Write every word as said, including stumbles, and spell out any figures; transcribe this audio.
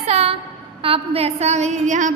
आप वैसा यहाँ।